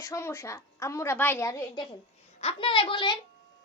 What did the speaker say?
সমস্যা, আম্মুরা বাইরে। আর দেখেন আপনারাই বলেন।